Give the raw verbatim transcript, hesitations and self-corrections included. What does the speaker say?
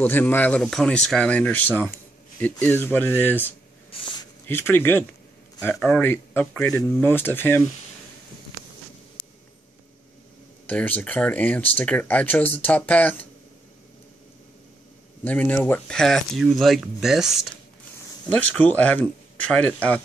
Him My Little Pony Skylander, so it is what it is. He's pretty good. I already upgraded most of him. There's the card and sticker. I chose the top path. Let me know what path you like best. It looks cool. I haven't tried it out.